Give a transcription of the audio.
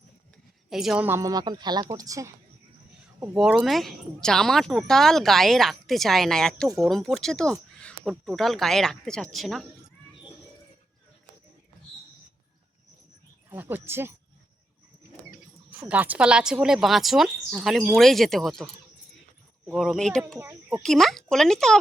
এই যে আমার মাম্মা এখন খেলা করছে। ও গরমে জামা টোটাল গায়ে রাখতে চায় না, এত গরম পড়ছে তো ও টোটাল গায়ে রাখতে চাচ্ছে না, খেলা করছে। গাছপালা আছে বলে বাঁচন, নাহলে মরেই যেতে হতো গরমে। এইটা ও কি মা কোলে নিতে হবে।